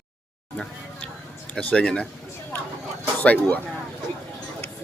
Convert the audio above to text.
Naaiv se nyanc naaiv ไส้อั่ว.